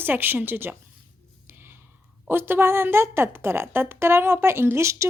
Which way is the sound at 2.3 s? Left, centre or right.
Right.